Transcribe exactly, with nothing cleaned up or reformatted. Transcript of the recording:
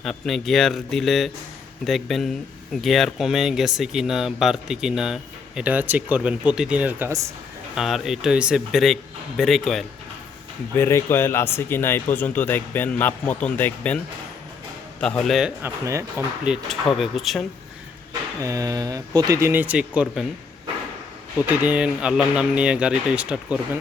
আপনি গিয়ার দিলে দেখবেন গিয়ার কমে গেছে কি না, বাড়তি কি না, এটা চেক করবেন, প্রতিদিনের কাজ। আর এটা হচ্ছে brake, brake oil, brake oil আছে কি না এই পর্যন্ত দেখবেন, মাপ মতন দেখবেন, তাহলে আপনি কমপ্লিট হবে, বুঝছেন? প্রতিদিনই চেক করবেন, প্রতিদিন আল্লাহর নাম নিয়ে গাড়িটা স্টার্ট করবেন।